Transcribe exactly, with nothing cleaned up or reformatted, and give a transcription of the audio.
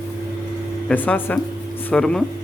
Esasen sarımı.